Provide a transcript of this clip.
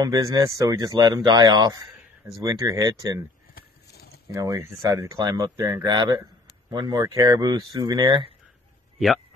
Own business, so we just let them die off as winter hit, and you know, we decided to climb up there and grab it. One more caribou souvenir. Yep.